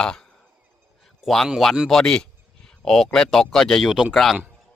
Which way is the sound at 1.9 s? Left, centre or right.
Centre.